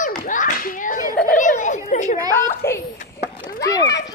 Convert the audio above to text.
Rock you. Right here.